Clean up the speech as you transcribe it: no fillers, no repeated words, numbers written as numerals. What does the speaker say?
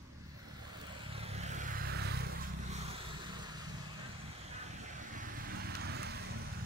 (no speech)